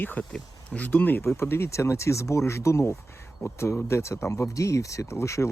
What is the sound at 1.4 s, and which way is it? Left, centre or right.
Speech, left.